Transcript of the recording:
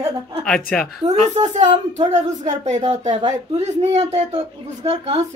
अच्छा। टूरिस्टों से हम थोड़ा रोजगार पैदा होता है भाई, टूरिस्ट नहीं आते हैं तो रोजगार कहाँ से?